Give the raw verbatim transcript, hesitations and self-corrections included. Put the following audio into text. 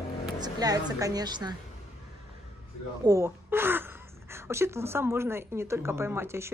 Цепляется, конечно. О! Вообще тунца можно и не только поймать, а еще.